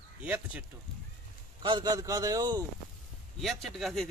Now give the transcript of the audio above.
ఈత చెట్టు కాదు కాదు కాదు, ఈత చెట్టు కాదు ఇది.